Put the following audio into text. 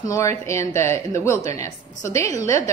North in the wilderness. So they lived.